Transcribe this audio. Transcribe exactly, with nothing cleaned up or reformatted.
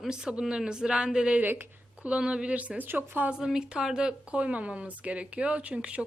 Sabunlarınızı rendeleyerek kullanabilirsiniz. Çok fazla miktarda koymamamız gerekiyor. Çünkü çok